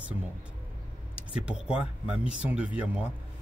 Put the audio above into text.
Ce monde. C'est pourquoi ma mission de vie à moi,